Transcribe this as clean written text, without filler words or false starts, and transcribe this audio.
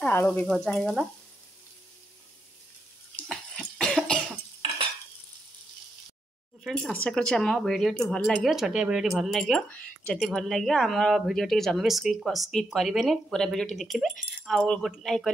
ଆଳୁ ବି ଭଜା ହେଇଗଲା। ଫ୍ରେଣ୍ଡସ୍, ଆଶା କରୁଛି ଆମ ଭିଡ଼ିଓଟି ଭଲ ଲାଗିବ, ଛୋଟିଆ ଭିଡ଼ିଓଟି ଭଲ ଲାଗିବ। ଯଦି ଭଲ ଲାଗିବ, ଆମର ଭିଡ଼ିଓଟି ଜମା ବି ସ୍କିପ୍ କରିବେନି, ପୁରା ଭିଡ଼ିଓଟି ଦେଖିବେ ଆଉ ଗୋଟେ ଲାଇକ୍।